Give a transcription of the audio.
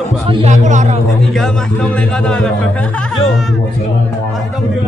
Iya, aku loro. Tiga Mas Dong lek. Yo.